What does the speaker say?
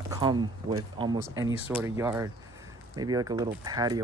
Come with almost any sort of yard, maybe like a little patio.